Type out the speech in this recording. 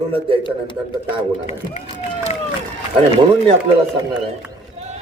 द्यायच्या नंतर तर काय होणार आहे? आणि म्हणून मी आपल्याला सांगणार आहे.